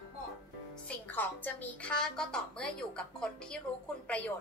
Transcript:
หมด สิ่งของจะมีค่าก็ต่อเมื่ออยู่กับคนที่รู้คุณประโยชน์